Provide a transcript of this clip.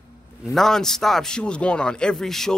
Non-stop. She was going on every show.